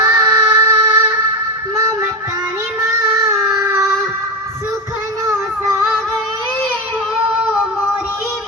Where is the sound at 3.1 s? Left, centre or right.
Right.